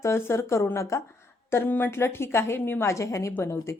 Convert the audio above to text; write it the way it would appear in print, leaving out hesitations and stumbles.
Sir करू नका. तर मी म्हटलं ठीक आहे, मी माझ्या ह्याने बनवते.